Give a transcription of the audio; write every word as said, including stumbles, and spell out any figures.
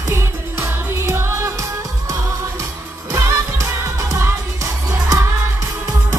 Feeling of your arms wrapped around my body, that's what I.